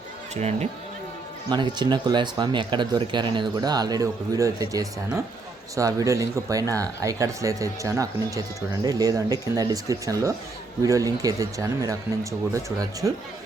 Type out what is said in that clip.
చూడండి, మనకి చిన్న కుళాయి స్వామి ఎక్కడ దొరికారనేది కూడా ఆల్రెడీ ఒక వీడియో అయితే చేశాను. సో ఆ వీడియో లింక్ పైన ఐకార్డ్స్లో అయితే ఇచ్చాను, అక్కడి నుంచి అయితే చూడండి. లేదంటే కింద డిస్క్రిప్షన్లో వీడియో లింక్ అయితే ఇచ్చాను, మీరు అక్కడి నుంచి కూడా చూడొచ్చు.